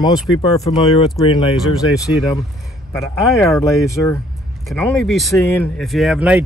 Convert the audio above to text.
Most people are familiar with green lasers, they see them, but an IR laser can only be seen if you have night